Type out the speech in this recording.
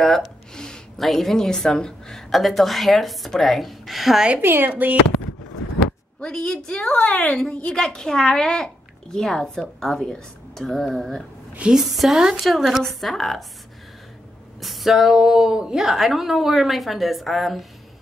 Up. I even used a little hairspray. Hi, Bentley. What are you doing? You got carrot? Yeah, it's so obvious. Duh. He's such a little sass. So, yeah, I don't know where my friend is.